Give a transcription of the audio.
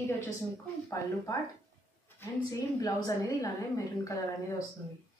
ఇది వచ్చేసి మీకు పళ్ళు part and same blouse అనేది ఇలానే మెరూన్ కలర్ అనేది వస్తుంది.